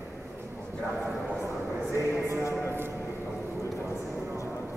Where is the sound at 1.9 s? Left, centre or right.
Right.